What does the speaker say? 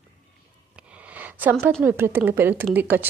సంపాదన విపరీతంగా పెరుగుతుంది. ఖర్చు.